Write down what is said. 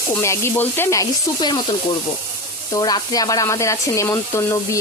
Maggi বলতে Maggi স্যুপের মতন করব। তো রাত্রে আবার আমাদের আছে নেমন্তন্ন, বিয়ে।